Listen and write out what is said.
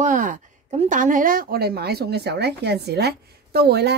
啊！咁但係咧，我哋買餸嘅時候咧，有陣時咧都會咧。